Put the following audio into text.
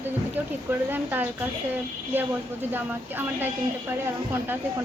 যদি কেউ ঠিক করে দেয় আমি তার কাছে বিয়ে বসবো, যদি আমাকে আমার দায়িত্ব নিতে পারে আর আমার ফোনটা আছে।